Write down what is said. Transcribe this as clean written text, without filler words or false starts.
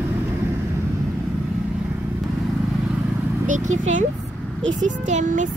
देखिए फ्रेंड्स, इसी स्टेम में से।